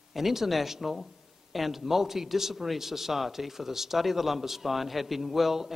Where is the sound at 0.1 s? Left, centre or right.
Centre.